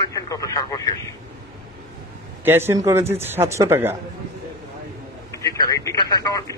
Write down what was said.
করেছেন কত সর্বশেষ? ক্যাশ ইন করেছি 700 টাকা। জি স্যার, এই বিকাশ অ্যাকাউন্ট।